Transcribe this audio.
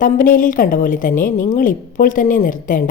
തമ്പനയിലിൽ കണ്ട പോലെ തന്നെ നിങ്ങൾ ഇപ്പോൾ തന്നെ നിർത്തേണ്ട.